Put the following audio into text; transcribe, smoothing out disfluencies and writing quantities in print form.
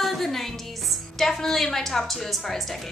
The 90s. Definitely in my top two as far as decades.